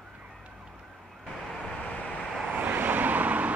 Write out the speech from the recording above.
(no speech)